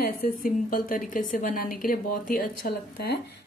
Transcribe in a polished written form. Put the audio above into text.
ऐसे सिंपल तरीके से बनाने के लिए बहुत ही अच्छा लगता है।